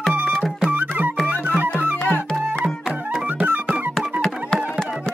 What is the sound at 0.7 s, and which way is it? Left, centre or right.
Music, right.